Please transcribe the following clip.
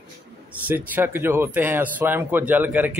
शिक्षक जो होते हैं स्वयं को जल करके।